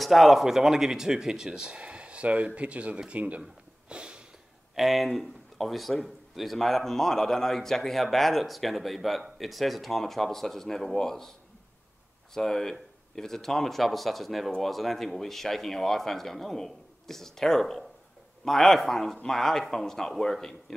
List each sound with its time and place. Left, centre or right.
0.0 s a man's voice: centre; by 3.4 s right
3.9 s sniff: centre
4.7 s a man's voice: centre
12.4 s a man's voice: centre